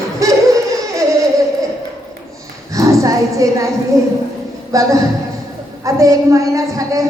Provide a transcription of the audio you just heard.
हसायचे नाही. बघा, आता एक महिना झाले.